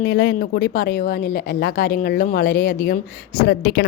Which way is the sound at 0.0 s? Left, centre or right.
Left.